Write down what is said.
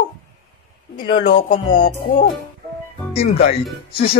Niloloko mo ko. Inday, si